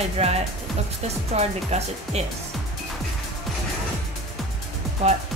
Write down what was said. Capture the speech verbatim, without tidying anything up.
I draw it, it looks destroyed because it is. But